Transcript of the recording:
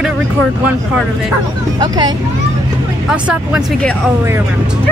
Gonna record one part of it. Okay. I'll stop once we get all the way around.